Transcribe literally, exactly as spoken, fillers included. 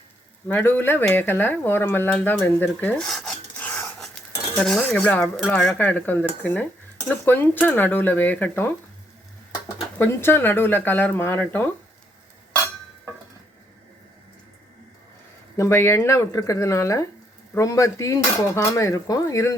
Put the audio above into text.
நடுவில் வேகலை, ஓரமெல்லாம் தான் வெந்திருக்கு. பாருங்க எவ்வளோ அவ்வளோ அழகாக எடுக்க வந்திருக்குன்னு. இன்னும் கொஞ்சம் நடுவில் வேகட்டும், கொஞ்சம் நடுவில் கலர் மாறட்டும். நம்ம எண்ணெய் விட்டுருக்கிறதுனால ரொம்ப தீஞ்சு போகாமல் இருக்கும். இருந்த.